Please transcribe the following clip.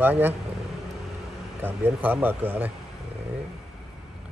Bác nhé. Cảm biến khóa mở cửa này. Đấy.